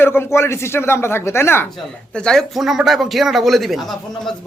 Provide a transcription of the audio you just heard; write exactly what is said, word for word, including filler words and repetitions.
এরকম কোয়ালিটি সিস্টেমে দামটা থাকবে, তাই না? ইনশাল্লাহ। তো যাই হোক, ফোন নাম্বারটা এবং ঠিকানাটা বলে দিবেন। আমার ফোন নাম্বার।